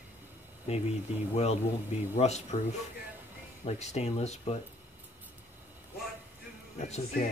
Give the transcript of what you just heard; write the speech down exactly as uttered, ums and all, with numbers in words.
Maybe the weld won't be rust-proof like stainless, but that's okay.